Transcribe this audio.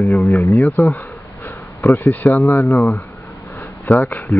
У меня нету профессионального. Так,